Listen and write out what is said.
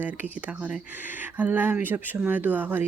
আর কি কিতা করে। আল্লাহ, আমি সব সময় দোয়া করি।